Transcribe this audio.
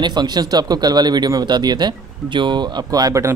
मैंने फंक्शंस तो आपको कल वाले वीडियो में बता दिए थे, जो आपको आई बटन।